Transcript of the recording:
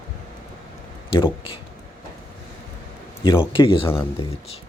이렇게 계산하면 되겠지.